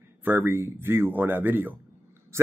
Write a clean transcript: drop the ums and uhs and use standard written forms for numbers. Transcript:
for every view on that video. So